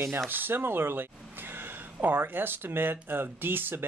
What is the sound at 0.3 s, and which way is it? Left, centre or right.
Speech, right.